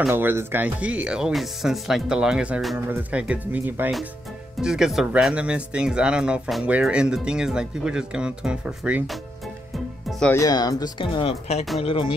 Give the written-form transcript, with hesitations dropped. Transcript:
Don't know where this guy, he always, since like the longest I remember, this guy gets mini bikes. Just gets the randomest things. I don't know from where. And the thing is, like, people just give them to him for free. So yeah, I'm just gonna pack my little